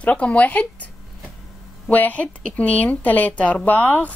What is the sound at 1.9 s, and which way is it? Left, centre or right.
A woman's voice, left.